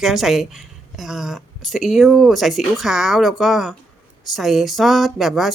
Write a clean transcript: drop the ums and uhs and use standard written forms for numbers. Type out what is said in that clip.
แกงใส่ ซีอิ๊วใส่ซีอิ๊วขาวแล้วก็ ใส่ซอสแบบว่า